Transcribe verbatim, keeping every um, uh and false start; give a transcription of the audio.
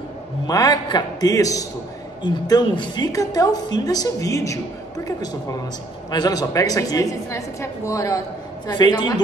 Marca-texto? Então fica até o fim desse vídeo. Por que que eu estou falando assim? Mas olha só, pega isso aqui. A gente vai te ensinar isso aqui agora, ó. Você vai Feito em